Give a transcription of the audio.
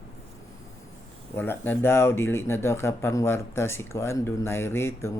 Wala na daw, dili na daw kapangwarta si kuan Donaire.